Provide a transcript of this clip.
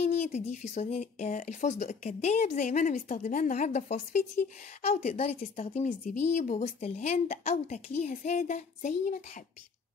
تضيفي الفستق الكداب زي ما أنا مستخدماه النهارده في وصفتي، أو تقدري تستخدمي الزبيب وجوزة الهند، أو تاكليها ساده زي ما تحبي.